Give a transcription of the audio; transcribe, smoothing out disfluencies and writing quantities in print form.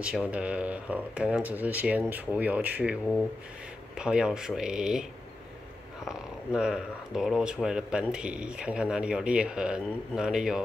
修的，刚刚只是先除油去污、泡药水。好，那裸露出来的本体，看看哪里有裂痕，哪里有。